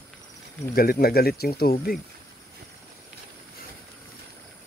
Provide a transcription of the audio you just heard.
Galit na galit yung tubig.